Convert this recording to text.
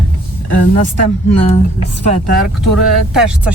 Następny sweter, który też coś